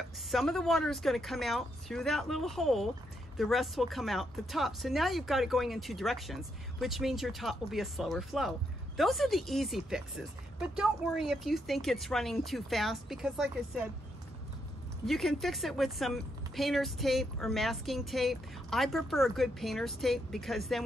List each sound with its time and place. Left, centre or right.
0.3 s speech: centre
15.0 s speech: centre